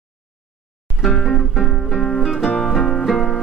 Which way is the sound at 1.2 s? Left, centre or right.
Centre.